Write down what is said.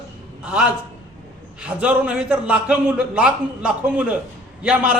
आज हजारो नव्हे तर लाखो मुलं या महाराष्ट्र.